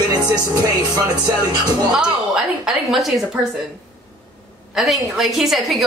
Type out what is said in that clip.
Been anticipating from the telly. Oh, I think Munchie is a person. I think, like, he said Pinky.